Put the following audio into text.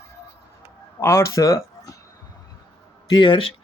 Artı diğer.